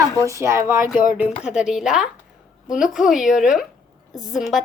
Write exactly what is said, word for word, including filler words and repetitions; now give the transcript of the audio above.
Boş yer var gördüğüm kadarıyla. Bunu koyuyorum. Zımba.